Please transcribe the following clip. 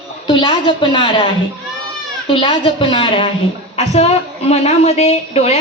तुला जपणार आहे, तुला जपणार आहे, असं मनामध्ये डोळ्या.